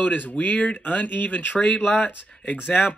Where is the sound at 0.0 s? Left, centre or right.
Left.